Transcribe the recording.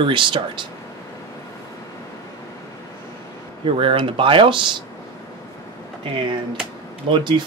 Restart. Here we are in the BIOS, and load